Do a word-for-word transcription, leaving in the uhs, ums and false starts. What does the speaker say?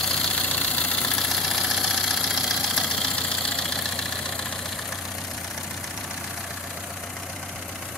(no speech)